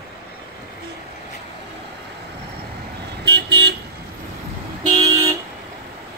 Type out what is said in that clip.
(no speech)